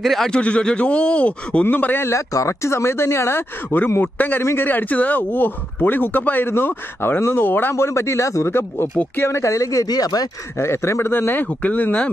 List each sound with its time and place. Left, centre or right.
0.0 s speech: centre
0.3 s speech: centre
2.0 s speech: left
7.7 s speech: left
9.4 s speech: left
10.6 s speech: left
11.4 s speech: left